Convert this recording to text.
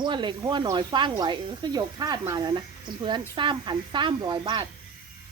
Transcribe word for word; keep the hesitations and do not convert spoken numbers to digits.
หัวเล็กหัวหน่อยฟางไว้ก็ยกธาตุมาแล้วนะเพื่อนๆสามพันสามร้อยบาท